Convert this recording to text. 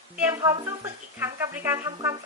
เตรียมพร้อมสู้ศึกอีกครั้งกับบริการทำความสะ